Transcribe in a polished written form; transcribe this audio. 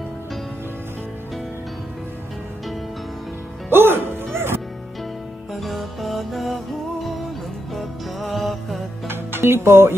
Panapanahon ng pagkakataon. Po.